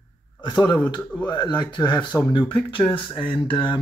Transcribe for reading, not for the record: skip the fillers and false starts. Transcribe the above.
I thought I would like to have some new pictures, and